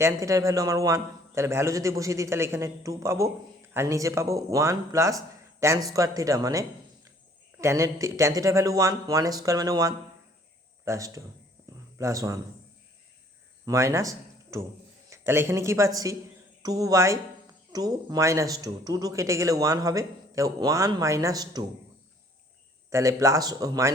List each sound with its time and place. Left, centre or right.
0.0 s speech: centre
11.6 s a sound: centre
11.9 s speech: centre
13.7 s speech: centre
22.9 s speech: centre